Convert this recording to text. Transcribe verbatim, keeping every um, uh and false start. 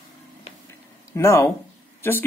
Now just